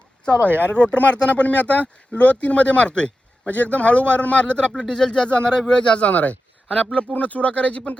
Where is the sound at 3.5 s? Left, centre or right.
Left.